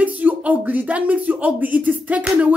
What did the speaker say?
Makes you ugly, that makes you ugly. It is taken away.